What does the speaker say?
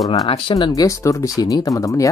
Nah, action dan gestur di sini teman-teman ya.